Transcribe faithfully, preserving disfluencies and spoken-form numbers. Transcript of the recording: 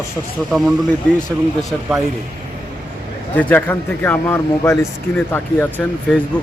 দর্শক শ্রোতা মণ্ডলী, দেশ এবং দেশের বাইরে যে যেখান থেকে আমার মোবাইল স্ক্রিনে তাকিয়ে আছেন, ফেসবুক।